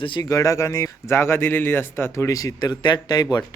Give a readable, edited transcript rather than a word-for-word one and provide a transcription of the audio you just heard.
जशी गडाक आणि जागा दिलेली असता थोडीशी, तर त्याच टाईप वाटता.